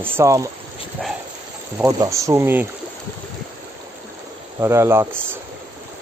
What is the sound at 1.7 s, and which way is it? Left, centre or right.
Speech, centre.